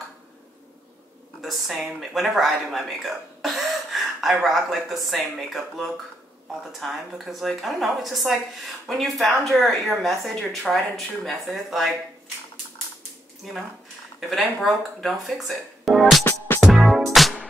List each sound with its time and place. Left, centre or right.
1.4 s speech: centre
13.4 s speech: centre
16.3 s music: left
16.6 s music: centre